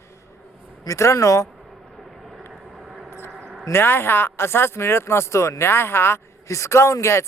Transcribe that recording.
मित्रांनो, न्याय हा असाच मिळत नसतो, न्याय हा हिसकावून घ्यायचा.